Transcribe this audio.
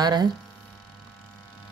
आ रहा है।